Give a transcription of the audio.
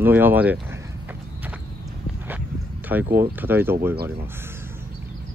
の山で太鼓を叩いた覚えがあります。